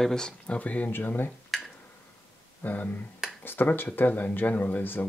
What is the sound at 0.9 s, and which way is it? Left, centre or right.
Speech, left.